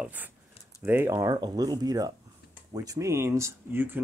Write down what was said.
They are a little beat up, which means you can